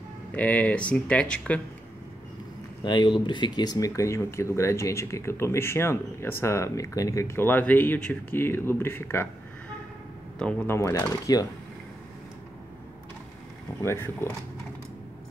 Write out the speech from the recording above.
É sintética. Aí eu lubrifiquei esse mecanismo aqui do gradiente aqui que eu tô mexendo. Essa mecânica aqui eu lavei e eu tive que lubrificar. Então vou dar uma olhada aqui, ó. Como é que ficou.